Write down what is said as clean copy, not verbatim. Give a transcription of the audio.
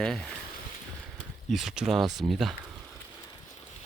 있을 줄 알았습니다.